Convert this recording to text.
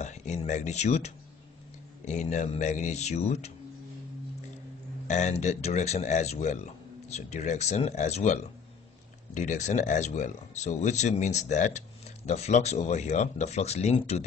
In magnitude and direction as well. So direction as well. So which means that the flux over here, the flux linked to